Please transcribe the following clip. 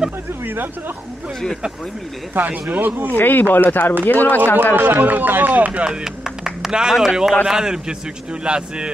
ریدم چقدر خوبه. ارتفاع میله. تجربه خیلی بالاتر بود. یه دونه کمتر شد. تشریف کردیم. نداریم آقا، نداریم کسی که تو لحظه.